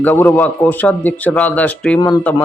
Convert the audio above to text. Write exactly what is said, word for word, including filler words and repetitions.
ಗೌರವ ಕೋಶಾಧ್ಯಕ್ಷರಾದ ಶ್ರೀಮಂತ.